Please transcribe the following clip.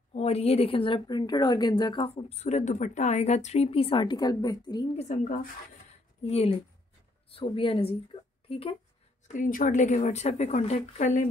और ये देखें ज़रा, प्रिंटेड ऑर्गेन्जा का खूबसूरत दुपट्टा आएगा, 3 पीस आर्टिकल बेहतरीन किस्म का। ये ले सोबिया नज़ीर का, ठीक है। स्क्रीनशॉट लेके व्हाट्सएप पे कांटेक्ट कर लें।